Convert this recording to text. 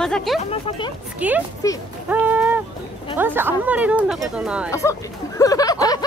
酒？甘酒好き？好き。へえ。私あんまり飲んだことない。あ、そう。